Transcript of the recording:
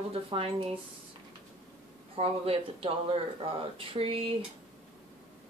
Able to find these probably at the Dollar Tree.